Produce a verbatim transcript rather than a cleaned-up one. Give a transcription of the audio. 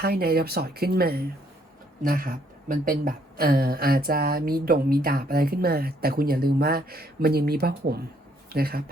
พ่ Knight of Swords ขึ้นมานะครับ มันเป็นแบบเอ่ออาจจะมีด่งมีดาบอะไรขึ้นมา แต่คุณอย่าลืมว่ามันยังมีผ้าห่มนะครับ